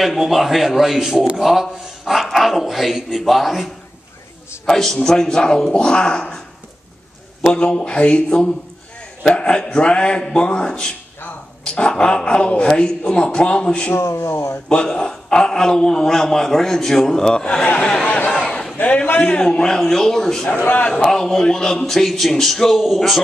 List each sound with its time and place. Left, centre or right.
0.0 s a man's voice: centre
4.6 s a man's voice: centre
7.4 s speech: left
9.2 s a sound: left
9.6 s speech: left
11.2 s a sound: left
11.9 s speech: centre
13.9 s speech: left
14.9 s a man's voice: centre
18.5 s a sound: centre
19.1 s a man's voice: left; by 20.4 s centre
20.4 s a man's voice: left
20.9 s a man's voice: centre